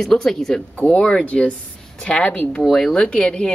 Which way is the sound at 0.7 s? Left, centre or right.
Left.